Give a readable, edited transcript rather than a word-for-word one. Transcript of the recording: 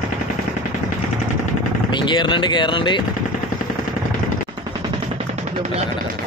മീൻ കയറുന്നുണ്ട് കയറുന്നുണ്ട്.